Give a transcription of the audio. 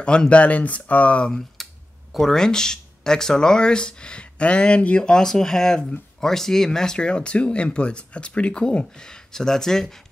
Unbalanced quarter inch XLRs, and you also have RCA Master L2 inputs. That's pretty cool. So that's it.